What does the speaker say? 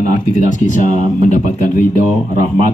Aktivitas kita mendapatkan ridho, rahmat.